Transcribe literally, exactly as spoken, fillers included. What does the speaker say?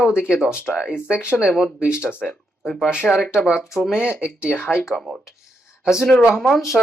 ওদিকে দশটা। এই সেকশনে মোট বিশটা সেল। ওই পাশে আরেকটা বাথরুমে একটি হাই কমোড। হাসিনুর রহমান।